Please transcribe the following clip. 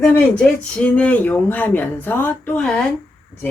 그 다음에 이제 진에 용하면서 또한 이제